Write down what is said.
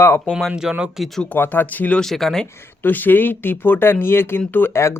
অপমানজনক কিছু কথা ছিল সেখানে। তো সেই টিফোটা নিয়ে কিন্তু এক।